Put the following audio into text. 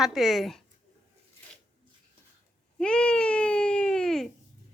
হাতে।